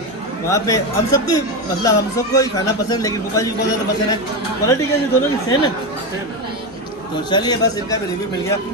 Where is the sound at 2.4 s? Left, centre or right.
Centre.